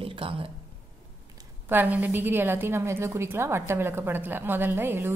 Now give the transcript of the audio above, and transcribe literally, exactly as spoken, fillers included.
சொல்லியிருக்காங்க. பாருங்கள், இந்த டிகிரி எல்லாத்தையும் நம்ம எதில் குறிக்கலாம்? வட்ட விளக்கப்படத்தில். முதல்ல எழுபது.